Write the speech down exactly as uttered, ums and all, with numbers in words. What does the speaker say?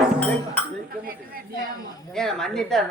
నేను మంది తింటారు.